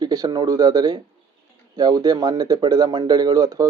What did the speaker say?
ನೋಡುವುದಾದರೆ, ಯಾವುದೇ ಮಾನ್ಯತೆ ಪಡೆದ ಮಂಡಳಿಗಳು ಅಥವಾ.